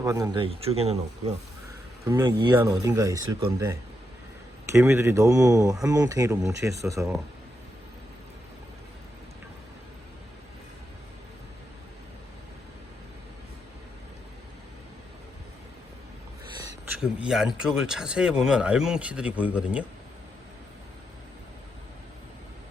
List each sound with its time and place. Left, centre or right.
0.0 s speech: centre
2.0 s speech: centre
17.0 s speech: centre